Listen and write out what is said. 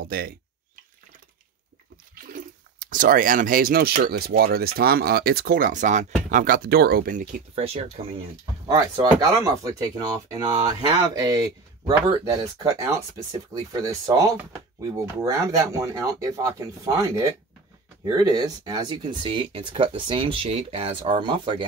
Day. Sorry, Adam Hayes, no shirtless water this time. It's cold outside. I've got the door open to keep the fresh air coming in. All right, so I've got our muffler taken off, and I have a rubber that is cut out specifically for this saw. We will grab that one out if I can find it. Here it is. As you can see, it's cut the same shape as our muffler.